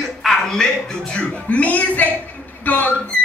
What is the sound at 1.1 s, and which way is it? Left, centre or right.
A man's voice, left.